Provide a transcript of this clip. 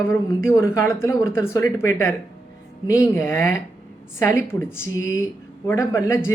அவர் முந்தி ஒரு காலத்தில் ஒருத்தர் சொல்லிட்டு போயிட்டார், நீங்கள் சளி பிடிச்சி உடம்பெல்லாம்.